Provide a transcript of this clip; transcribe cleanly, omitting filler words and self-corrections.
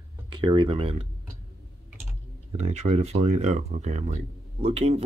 Carry them in. And I try to find, oh, okay, I'm like looking for.